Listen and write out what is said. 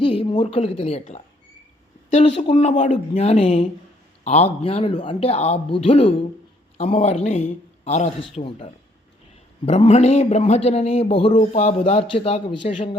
ఇది మూర్ఖులకి తెలియట్లా. తెలుసుకున్నవాడు జ్ఞాని. ఆ జ్ఞానులు అంటే ఆ బుధులు అమ్మవారిని ఆరాధిస్తూ ఉంటారు. బ్రహ్మణి బ్రహ్మజనని బహురూప బుధార్చితాకు విశేషంగా.